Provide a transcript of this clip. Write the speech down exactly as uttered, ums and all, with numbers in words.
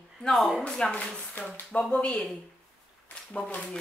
No, come si chiama questo? Bobo Vieri. Bobo Vieri.